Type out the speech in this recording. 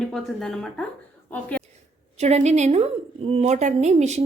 ఎండిపోతుంది అనమాట. ఓకే, చూడండి, నేను మోటార్ని మిషన్.